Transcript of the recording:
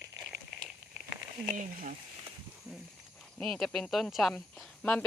นี่ค่ะ นี่จะเป็นต้นชำมัน